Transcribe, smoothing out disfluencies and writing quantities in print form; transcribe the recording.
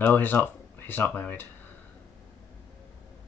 No, he's not. He's not married.